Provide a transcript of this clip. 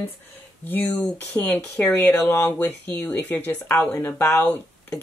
You can carry it along with you if you're just out and about.